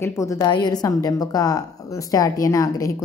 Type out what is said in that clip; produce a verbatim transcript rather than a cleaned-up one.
പുതുതായി ഒരു സംരംഭമൊക്കെ സ്റ്റാർട്ട് ചെയ്യാൻ ആഗ്രഹിക്കുന്ന.